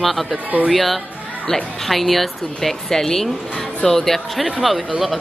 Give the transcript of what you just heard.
One of the Korea like pioneers to bag selling. So they're trying to come up with a lot of